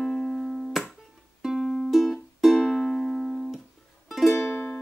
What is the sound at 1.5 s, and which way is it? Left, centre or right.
Music, centre.